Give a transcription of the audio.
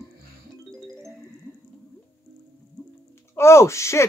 Oh shit!